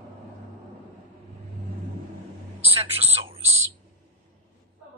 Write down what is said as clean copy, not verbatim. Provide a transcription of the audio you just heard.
Centrosaurus.